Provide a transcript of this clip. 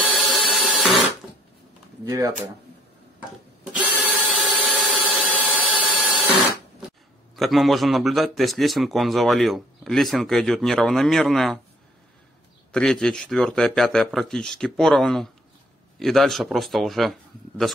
Девятая. Как мы можем наблюдать, тест лесенку он завалил. Лесенка идет неравномерная. Третья, четвертая, пятая практически поровну. И дальше просто уже до.